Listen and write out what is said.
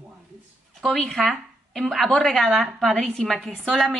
cobija aborregada, padrísima, que solamente